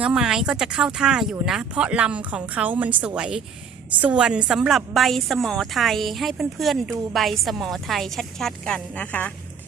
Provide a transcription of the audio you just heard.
ไม้ก็จะเข้าท่าอยู่นะ เพราะลำของเขามันสวย ส่วนสำหรับใบสมอไทยให้เพื่อนๆดูใบสมอไทยชัดๆกันนะคะ